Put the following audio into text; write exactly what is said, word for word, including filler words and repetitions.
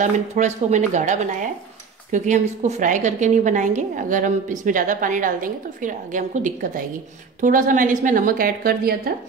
मैंने थोड़ा इसको मैंने गाढ़ा बनाया है क्योंकि हम इसको फ्राई करके नहीं बनाएंगे। अगर हम इसमें ज़्यादा पानी डाल देंगे तो फिर आगे हमको दिक्कत आएगी। थोड़ा सा मैंने इसमें नमक ऐड कर दिया था।